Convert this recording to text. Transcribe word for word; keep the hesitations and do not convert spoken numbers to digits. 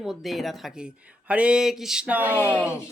মধ্যে এরা থাকে। হরে কৃষ্ণ।